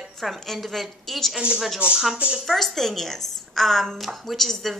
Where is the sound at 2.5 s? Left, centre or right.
Centre.